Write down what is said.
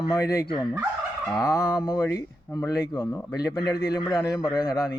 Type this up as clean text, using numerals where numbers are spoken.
അമ്മയിലേക്ക് വന്നു. ആ അമ്മ വഴി നമ്മളിലേക്ക് വന്നു. വല്യപ്പന്റെ അടുത്ത് ചെല്ലുമ്പോഴാണെങ്കിലും പറയാം, എടാ നീ.